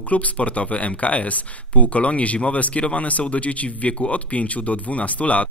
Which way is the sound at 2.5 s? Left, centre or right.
Left.